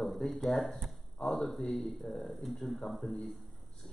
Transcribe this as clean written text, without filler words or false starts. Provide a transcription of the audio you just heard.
They get out of the interim companies.